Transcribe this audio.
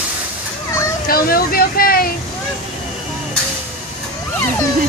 Tell him it will be okay.